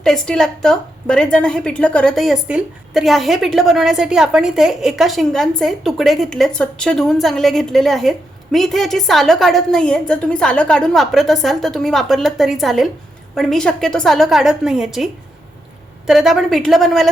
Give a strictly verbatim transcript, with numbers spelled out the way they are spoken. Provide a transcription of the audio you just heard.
Tasty लागतं. बरेच जण हे पिठलं करतही असतील. तर ह्या हे पिठलं बनवण्यासाठी आपण इथे एका शिंगांचे तुकडे घेतलेत, स्वच्छ धुवून चांगले घेतलेले आहेत. मी इथे याची सालं काढत नाहीये. जर तुम्ही सालं काढून वापरत असाल तर तुम्ही वापरलं तरी चालेल, पण मी शक्यतो सालं काढत नाही याची. तर आता आपण पिठलं बनवायला.